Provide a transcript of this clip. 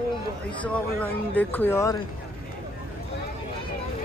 ओ भाई साहब लाइन देखो यार।